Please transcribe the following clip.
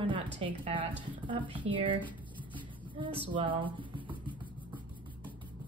Why not take that up here as well?